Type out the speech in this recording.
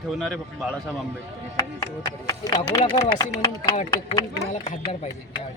ठेवणारे फक्त बाळासाहेब आंबेडकर. एक अकोलाकर वासी म्हणून काय वाटते, कोण तुम्हाला खासदार पाहिजे, काय वाटते?